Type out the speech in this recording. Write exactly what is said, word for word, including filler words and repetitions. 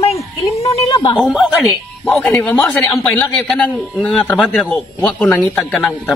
May ilimno nila ba? Oh, mao gani. Mao gani, mao sa ni ampay laki kanang nga trabahante nako, wa ko nangitag kanang.